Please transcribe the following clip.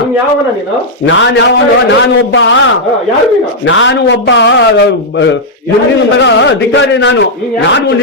ನೀನ್ ಯಾವನ ನೀನು? ನಾನು ಯಾವನು? ನಾನು ಒಬ್ಬ ಯಾರು ನೀನು? ನಾನು ಒಬ್ಬ ಮುಂದಿನ ಮಗ ಅಧಿಕಾರಿ ನಾನು.